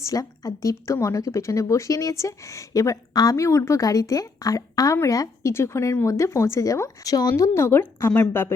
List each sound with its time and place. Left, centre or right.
0.0 s a woman's voice: left